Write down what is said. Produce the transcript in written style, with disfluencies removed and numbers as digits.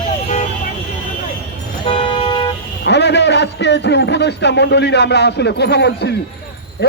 আমাদের আজকে যে উপদেষ্টা মন্ডলী নিয়ে আমরা আসলে কথা বলছি।